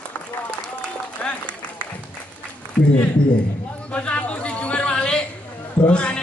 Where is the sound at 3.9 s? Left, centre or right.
Left.